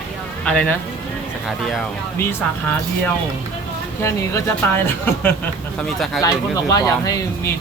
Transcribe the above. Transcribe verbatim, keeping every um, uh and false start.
อะไรนะ สาขาเดียว มีสาขาเดียว แค่นี้ก็จะตายแล้ว ถ้ามีสาขา หลายคนบอกว่าอยากให้มี